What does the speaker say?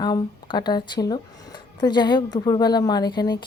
আম কাটা ছিল। তো যাই হোক, দুপুরবেলা মার এখানে।